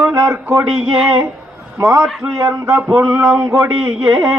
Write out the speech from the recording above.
கொடியே மாற்றுயர்ந்த பொன்னங்கொடியே.